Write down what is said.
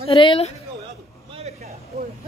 Rail.